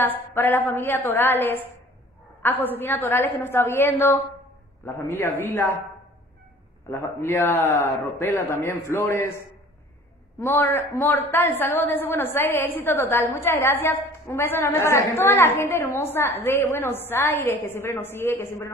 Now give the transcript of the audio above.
Para la familia Torales, a Josefina Torales que nos está viendo. La familia Vila, a la familia Rotela también, Flores. Mortal, saludos desde Buenos Aires, éxito total. Muchas gracias. Un beso enorme para toda la gente hermosa de Buenos Aires que siempre nos sigue, que siempre nos